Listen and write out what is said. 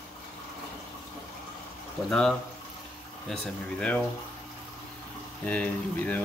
Pues nada, ese es mi video. El video.